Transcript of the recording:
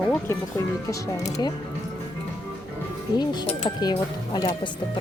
Широкі бокові кишеньки. І ще такий от аляпистий.